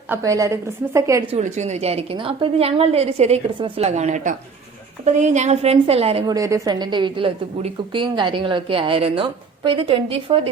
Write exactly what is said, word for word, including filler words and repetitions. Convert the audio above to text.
അപ്പോൾ എല്ലാവരും ക്രിസ്മസ് ഒക്കെ അടിച്ചു പൊളിച്ചു എന്ന് വിചാരിക്കുന്നു. അപ്പോൾ ഇത് ഞങ്ങളുടെ ഒരു ചെറിയ ക്രിസ്മസ് വ്ളോഗാണ് കേട്ടോ. അപ്പോൾ ഇത് ഞങ്ങൾ ഫ്രണ്ട്സ് എല്ലാവരും കൂടി ഒരു ഫ്രണ്ടിന്റെ വീട്ടിലൊത്ത് കൂടി കുക്കിങ്ങും കാര്യങ്ങളൊക്കെ ആയിരുന്നു. അപ്പോൾ ഇത് ട്വൻറ്റി ഫോർ.